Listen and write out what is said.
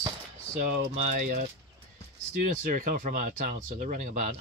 So my students are coming from out of town, so they're running about an